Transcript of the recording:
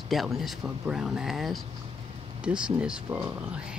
That one is for brown eyes. This one is for